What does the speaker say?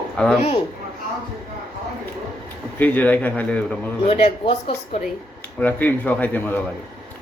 আর ফ্রিজে রেখে খাইলে ওটা মজা লাগে। ওটা গস গস করে। ওটা ক্রিম সহ খাইতে মজা লাগে।